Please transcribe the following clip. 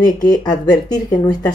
Que advertir que no está